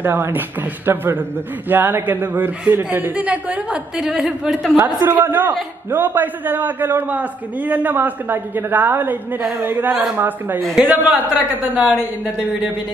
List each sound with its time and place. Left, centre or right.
0.0 s a man's voice: right; by 4.7 s centre
5.0 s a man's voice: right
10.6 s a man's voice: centre
10.9 s a man's voice: centre